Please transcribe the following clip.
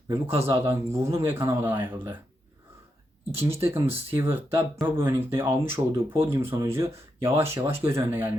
Ve bu kazadan burnu bile kanamadan ayrıldı. İkinci takımı Stewart da Nürburgring'de almış olduğu podyum sonucu yavaş yavaş göz önüne gelmeye.